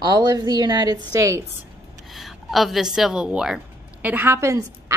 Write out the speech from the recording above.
All of the United States of the Civil War. It happens.